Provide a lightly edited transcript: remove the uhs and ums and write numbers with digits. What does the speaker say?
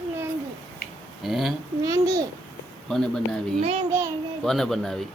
હે? મહેંદી. કોને બનાવી? કોને બનાવી?